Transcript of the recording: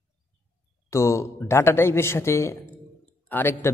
তো ডাটা টাইপের সাথে আরেকটা।